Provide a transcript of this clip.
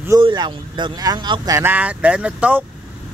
Vui lòng đừng ăn ốc cà na để nó tốt.